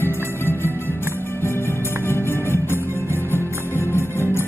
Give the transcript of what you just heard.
(no speech)